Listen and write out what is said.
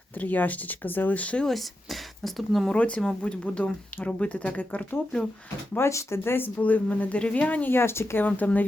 Три ящичка залишилось. В наступному році, мабуть, буду робити так і картоплю. Бачите, десь були в мене дерев'яні ящики, я вам там на